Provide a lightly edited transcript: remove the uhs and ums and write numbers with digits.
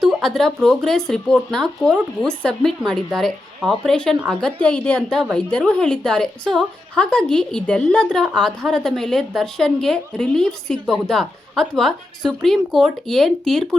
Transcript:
ಅದರ progress ರಿಪೋರ್ಟ್ನ ಕೋರ್ಟ್ಗೂ submit ಮಾಡಿದ್ದಾರೆ. Operation ಅಗತ್ಯ ಇದೆ ಅಂತ ವೈದ್ಯರು ಹೇಳಿದ್ದಾರೆ. ಸೊ ಹಾಗಾಗಿ ಇದೆಲ್ಲದರ ಆಧಾರದ ಮೇಲೆ ದರ್ಶನ್ಗೆ ರಿಲೀಫ್ ಸಿಗಬಹುದಾ ಅಥವಾ ಸುಪ್ರೀಂ ಕೋರ್ಟ್ ಏನು ತೀರ್ಪು